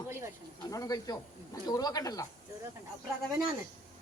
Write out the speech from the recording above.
നല്ലോണം കഴിച്ചോ, ചോറ് വെക്കണ്ടല്ലോ. പ്രഥമനാണ്.